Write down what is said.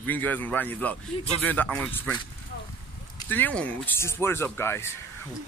Bring you guys my brand new vlog. So doing that, I'm going to bring the new one, which is just what is up, guys.